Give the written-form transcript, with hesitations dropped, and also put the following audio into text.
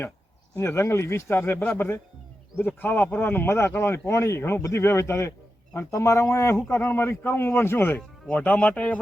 અહીંયા જંગલી વિસ્તાર છે, બરાબર છે. બધું ખાવા પરવાનું, મજા કરવાની, પાણી ઘણું બધી વ્યવસ્થા છે. અને તમારે હું શું કારણ મારી કરવું પણ શું છે ઓઢા માટે?